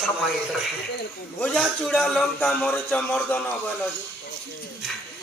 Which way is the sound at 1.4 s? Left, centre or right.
Centre.